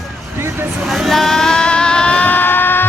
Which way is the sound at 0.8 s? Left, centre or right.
Centre.